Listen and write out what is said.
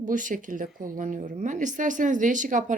Bu şekilde kullanıyorum ben. İsterseniz değişik aparat.